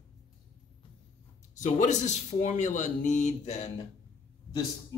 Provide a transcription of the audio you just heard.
So what does this formula need then? This